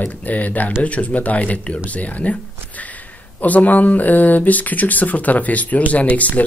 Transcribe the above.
Değerleri çözüme dahil et diyor bize yani. O zaman biz küçük sıfır tarafı istiyoruz. Yani eksileri.